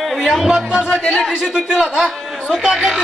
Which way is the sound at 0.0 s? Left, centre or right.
Centre.